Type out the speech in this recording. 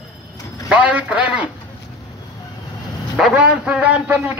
Bike rally. भगवान श्री रामचंद्र।